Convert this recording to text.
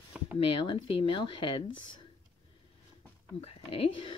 Male and female heads. Okay.